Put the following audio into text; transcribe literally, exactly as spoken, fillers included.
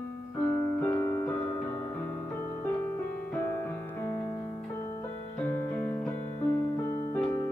(no speech)